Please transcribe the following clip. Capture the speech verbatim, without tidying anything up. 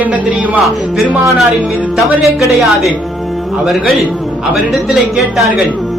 என்ன தெரியுமா? பெருமானாரின் மீது தவறே கிடையாது. அவர்கள் அவரிடத்திலே கேட்டார்கள்.